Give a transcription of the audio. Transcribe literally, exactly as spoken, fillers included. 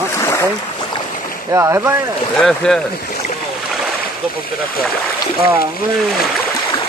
Okej? Ja, chyba jest. Jest, jest. Do podbieraczka. A, no i...